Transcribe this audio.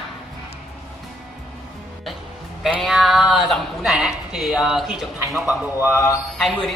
Cái dòng cún này đấy thì khi trưởng thành nó khoảng độ 20 đến.